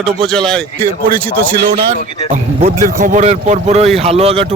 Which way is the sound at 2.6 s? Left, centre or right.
Right.